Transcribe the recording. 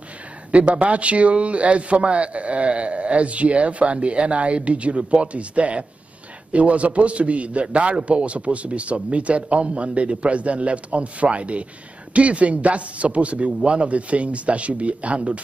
The Babachir, former SGF, and the NIA DG report is there. It was supposed to be, that report was supposed to be submitted on Monday. The president left on Friday. Do you think that's supposed to be one of the things that should be handled